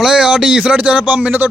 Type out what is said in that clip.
നമ്മളെ ആ ഡീസൽ അടിച്ചാൽ പമ്പിന്റെ.